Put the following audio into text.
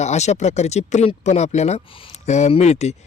अशा प्रकारची प्रिंट पण आपल्याला मिळते.